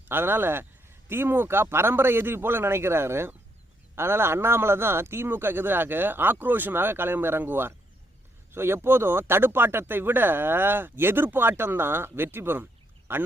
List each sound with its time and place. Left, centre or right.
0.1 s speech: right